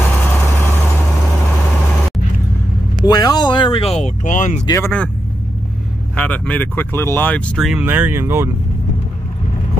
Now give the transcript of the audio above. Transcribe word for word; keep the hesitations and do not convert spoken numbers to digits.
Well, there we go. Twan's giving her. Had a, made a quick little live stream there. You can go and